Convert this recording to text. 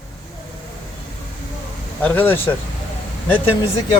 Arkadaşlar ne temizlik.